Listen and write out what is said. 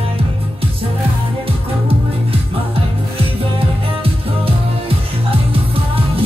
Sẽ là đêm cuối mà anh nghĩ về em thôi. Anh phải.